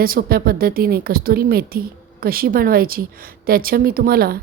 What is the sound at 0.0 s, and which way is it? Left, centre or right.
A woman's voice, right.